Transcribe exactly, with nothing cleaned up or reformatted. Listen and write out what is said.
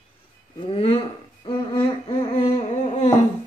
Mm, mm, mm, mm, mm, mm.